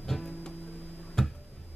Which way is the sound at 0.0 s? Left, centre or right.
Centre.